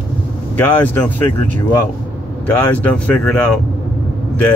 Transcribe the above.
Guys done figured you out. Guys done figured out that.